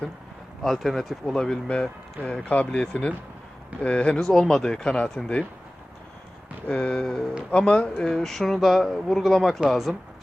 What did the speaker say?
Alternatif olabilme kabiliyetinin henüz olmadığı kanaatindeyim. Ama şunu da vurgulamak lazım.